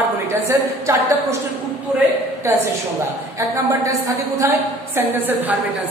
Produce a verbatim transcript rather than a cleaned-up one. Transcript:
বলি। টেন্সের চারটা প্রশ্নের উত্তরে টেন্সের সংজ্ঞা। এক নাম্বার, টেন্স থাকে কোথায়? সেন্টেন্সের ভার্বে টেন্স।